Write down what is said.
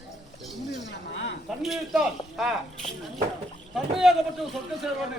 கண் விழித்தால் தந்தையாகப்பட்ட சொர்க்க சேர்வன்.